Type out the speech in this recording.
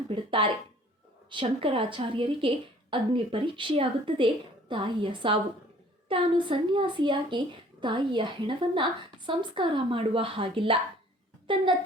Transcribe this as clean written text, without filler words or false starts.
ಬಿಡುತ್ತಾರೆ. ಶಂಕರಾಚಾರ್ಯರಿಗೆ ಅಗ್ನಿ ಪರೀಕ್ಷೆಯಾಗುತ್ತದೆ ತಾಯಿಯ ಸಾವು. ತಾನು ಸನ್ಯಾಸಿಯಾಗಿ ತಾಯಿಯ ಹೆಣವನ್ನು ಸಂಸ್ಕಾರ ಮಾಡುವ ಹಾಗಿಲ್ಲ. ತನ್ನ.